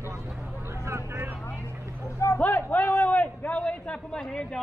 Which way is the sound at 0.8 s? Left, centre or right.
Right.